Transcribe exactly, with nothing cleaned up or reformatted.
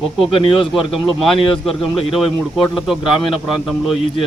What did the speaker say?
ఒక్కొక్క నియోజకవర్గంలో, మా నియోజకవర్గంలో ఇరవై మూడు కోట్లతో గ్రామీణ ప్రాంతంలో ఈజీ.